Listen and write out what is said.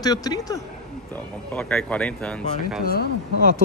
Tenho 30? Então, vamos colocar aí 40 anos 40 anos? Olha lá,